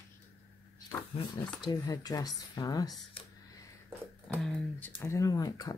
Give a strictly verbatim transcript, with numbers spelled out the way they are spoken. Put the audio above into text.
Right, let's do her dress first. And I don't know why it cut.